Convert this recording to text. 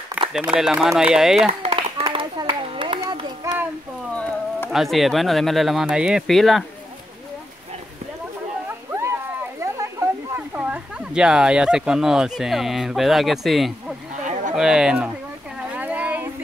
Démosle la mano ahí a ella. A la salvadoreña de campo. Así es, bueno, démosle la mano ahí, fila. Ya se conocen, ¿verdad que sí? Bueno.